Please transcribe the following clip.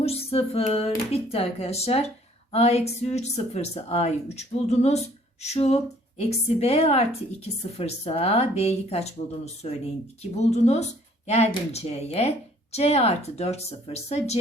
0. Bitti arkadaşlar. A eksi 3 0 ise A'yı 3 buldunuz. Şu eksi B artı 2 0 ise B'yi kaç buldunuz söyleyin? 2 buldunuz. Geldim C'ye. C artı 4 0 ise C.